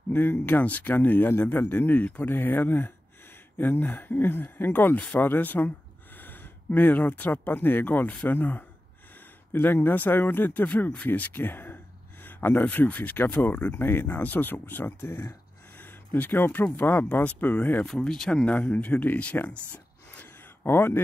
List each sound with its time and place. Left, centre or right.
0.1 s speech: left
15.8 s a sound: left
16.7 s speech: left
17.8 s speech: centre
20.6 s speech: left